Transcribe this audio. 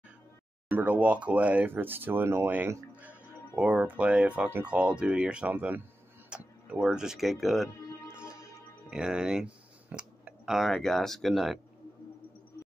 Remember to walk away if it's too annoying. Or play a fucking Call of Duty or something. Or just get good. You know what I mean? Alright, guys. Good night.